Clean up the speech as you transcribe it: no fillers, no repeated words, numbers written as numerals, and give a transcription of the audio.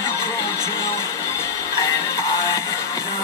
And I.